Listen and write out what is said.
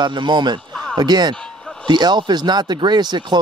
In a moment. Again, the Elph is not the greatest at close.